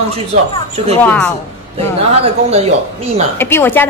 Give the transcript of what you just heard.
上去之后就可以辨识。对，然后它的功能有密码。哎，比我家的。